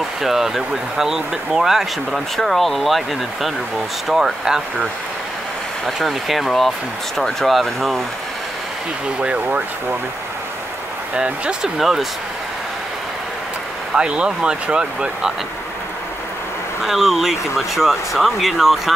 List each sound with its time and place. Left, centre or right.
0.2 s speech: centre
4.1 s speech: centre
5.9 s speech: centre
9.2 s speech: centre
11.1 s speech: centre
11.8 s speech: centre
13.9 s speech: centre
16.8 s speech: centre